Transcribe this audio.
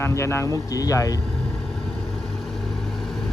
ยายนางมุกจีใหญ่